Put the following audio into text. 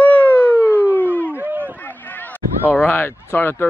All right, start the third.